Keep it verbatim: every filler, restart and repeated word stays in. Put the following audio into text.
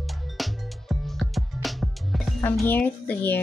From here to here.